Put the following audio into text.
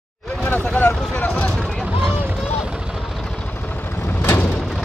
Vengan a sacar al de la zona de seguridad.